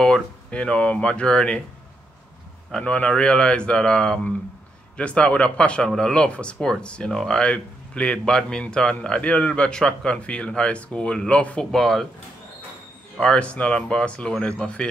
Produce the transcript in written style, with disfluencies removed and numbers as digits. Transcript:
About, you know, my journey, and when I realized that just start with a passion, with a love for sports. You know, I played badminton, I did a little bit of track and field in high school, love football. Arsenal and Barcelona is my favorite.